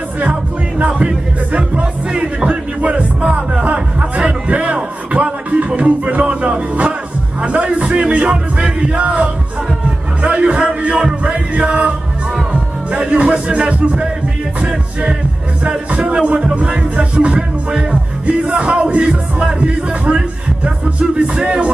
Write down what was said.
How clean I be, and then proceed to greet me with a smile and hug. I turn them down while I keep them moving on the hush. I know you see me on the video. I know you heard me on the radio. Now you wishing that you paid me attention instead of chilling with them lames that you been with. He's a hoe, he's a slut, he's a freak. That's what you be saying.